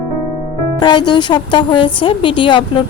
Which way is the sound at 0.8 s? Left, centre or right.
Centre.